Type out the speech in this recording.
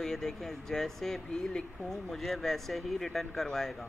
तो ये देखें, जैसे भी लिखूं मुझे वैसे ही रिटर्न करवाएगा।